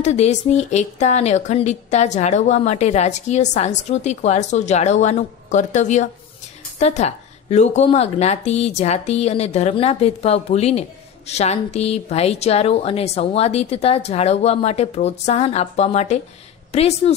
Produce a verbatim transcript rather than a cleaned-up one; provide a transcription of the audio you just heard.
દેશની એકતા અને અખંડિતતા જાળવવા માટે રાજકીય સાંસ્કૃતિક વારસો જાળવવાનું કર્તવ્ય તથા લોકોમાં જ્ઞાતિ, જાતિ અને ધર્મના ભેદભાવ ભૂલીને શાંતિ, ભાઈચારો અને સંવાદિતતા જાળવવા માટે પ્રોત્સાહન આપવા માટે પ્રેસનું.